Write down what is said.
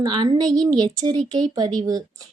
அன்னையின் எச்சரிக்கை பதிவு.